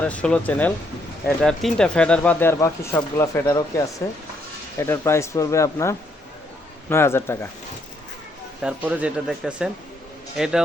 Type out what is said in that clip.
16 channel. এটা তিনটা feeder বাদে আর বাকি সবগুলা ফেডার ওকে আছে। এটার প্রাইস পড়বে আপনার 9000 টাকা। তারপরে যেটা দেখতেছেন এটা।